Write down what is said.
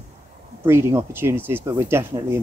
Breeding opportunities, but we're definitely